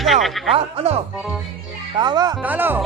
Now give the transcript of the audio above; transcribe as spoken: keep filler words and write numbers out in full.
Ikaw, ha? Ano? Tama, talo.